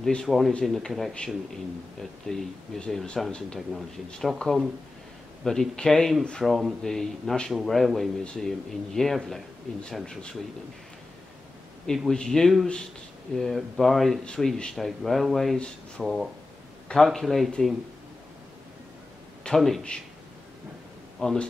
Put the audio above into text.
This one is in the collection at the Museum of Science and Technology in Stockholm, but it came from the National Railway Museum in Gävle in central Sweden. It was used by Swedish State Railways for calculating tonnage on the